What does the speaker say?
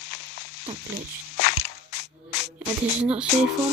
That glitched. Yeah, this is not safe for